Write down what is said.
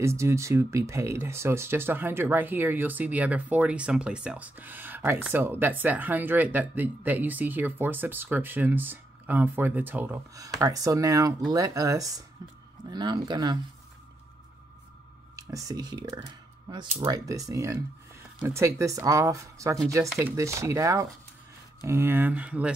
is due to be paid. So it's just 100 right here. You'll see the other 40 someplace else. All right, so that's that 100 that you see here for subscriptions for the total. All right, so now let us, and I'm gonna, let's see here. Let's write this in. I'm gonna take this off so I can just take this sheet out, and let's